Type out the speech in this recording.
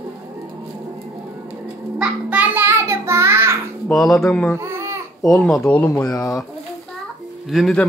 Bağladı bak. Bağladın mı? Olmadı oğlum o ya. Yeniden.